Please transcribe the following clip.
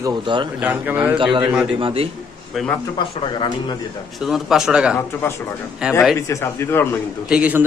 কবুতর। ডান কালারের কালারের বিউটি মাদি। ভাই মাত্র 500 টাকা, রানিং মাদি এটা। শুধুমাত্র 500 টাকা। মাত্র 500 টাকা। হ্যাঁ ভাই। পিছে সাথ দিতে পারবো না কিন্তু। ঠিকই সুন্দর।